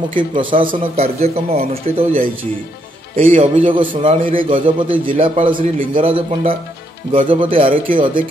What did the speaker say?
ମୁଖୀ ପ୍ରଶାସନ କାର୍ଯ୍ୟକ୍ରମ ଅନୁଷ୍ଠିତ ହୋଇଯାଇଛି। ଏହି ଅଭିଯୋଗ ଶୁଣାଣିରେ ଗଜପତି ଜିଲ୍ଲାପାଳ ଶ୍ରୀ ଲିଙ୍ଗରାଜ ପଣ୍ଡା, ଗଜପତି ଆରକ୍ଷୀ ଅଧୀକ୍ଷକ।